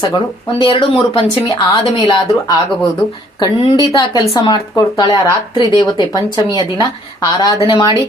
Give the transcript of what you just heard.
ಒಂದೆರಡು ಮೂರು ಪಂಚಮಿ ಆದ ಮೇಲಾದ್ರೂ ಆಗಬಹುದು. ಖಂಡಿತ ಕೆಲಸ ಮಾಡ್ಕೊಡ್ತಾಳೆ ಆ ರಾತ್ರಿ ದೇವತೆ. ಪಂಚಮಿಯ ದಿನ ಆರಾಧನೆ ಮಾಡಿ.